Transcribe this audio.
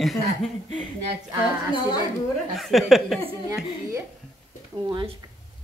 A Cira diz assim, minha filha, um anjo.